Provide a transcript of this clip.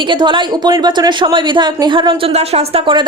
এদিকে ধলাই উপনির্বাচনের সময় বিধায়ক নিহার রঞ্জন দাস রাস্তা করে।